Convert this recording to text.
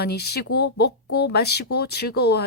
쉬고 먹고 마시고 즐거워하는.